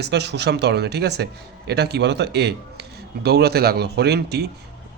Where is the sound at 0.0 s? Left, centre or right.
Right.